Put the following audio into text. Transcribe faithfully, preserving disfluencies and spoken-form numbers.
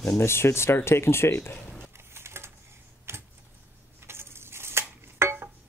Then this should start taking shape.